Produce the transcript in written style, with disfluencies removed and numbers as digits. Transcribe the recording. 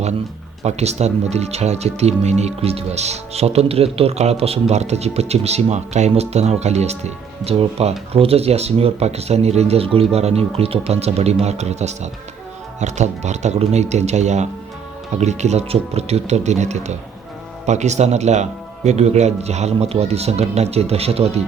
पाकिस्तानमधील छळाचे 3 महिने 21 दिवस. स्वातंत्र्योत्तर काळापासून भारताची पश्चिम सीमा कायमच तणावाखाली असते. जवळपास रोजच या सीमेवर पाकिस्तानी रेंजर्स गोळीबार आणि उखळी तोफांचा भडीमार करत असतात. अर्थात भारताकडूनही त्यांच्या या आगळिकीला चोख प्रत्युत्तर देण्यात येतं. पाकिस्तानातल्या वेगवेगळ्या जहालमतवादी संघटनांचे दहशतवादी.